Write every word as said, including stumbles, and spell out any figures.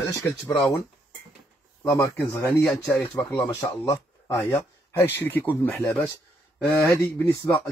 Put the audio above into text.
على شكل تبراون، la marque كنز غنية عن التعريف تبارك الله ما شاء الله. ها هي، هاي الشيء اللي كيكون في المحلبات. آه هذه بالنسبة.